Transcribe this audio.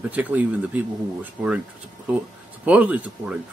Particularly even the people who were supposedly supporting.